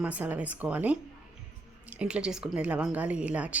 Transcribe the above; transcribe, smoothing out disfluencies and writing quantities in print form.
మసాలా వేసుకోవాలి. ఇంట్లో చేసుకునే లవంగాలు, ఇలాచి.